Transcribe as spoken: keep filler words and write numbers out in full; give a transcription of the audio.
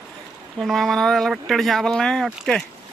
చూడండి మా మనవాడు ఎలా పెట్టాడు చేపల్ని. ఓకే.